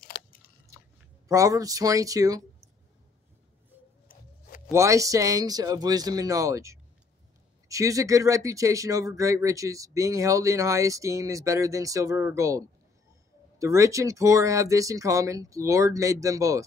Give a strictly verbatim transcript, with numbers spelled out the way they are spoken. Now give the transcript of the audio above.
Proverbs twenty-two, wise sayings of wisdom and knowledge. Choose a good reputation over great riches. Being held in high esteem is better than silver or gold. The rich and poor have this in common: the Lord made them both.